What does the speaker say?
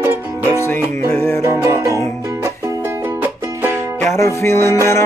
Left seeing red on my own. Got a feeling that